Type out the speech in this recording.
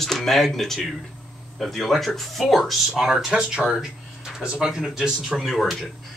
The magnitude of the electric force on our test charge as a function of distance from the origin.